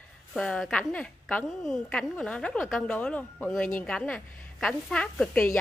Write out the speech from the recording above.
Cánh này, cánh của nó rất là cân đối luôn. Mọi người nhìn cánh này, cánh sáp cực kỳ.